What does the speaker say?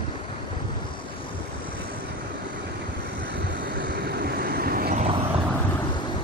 (no speech)